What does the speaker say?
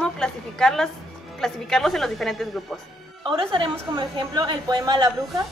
Clasificarlos en los diferentes grupos. Ahora usaremos como ejemplo el poema La Bruja.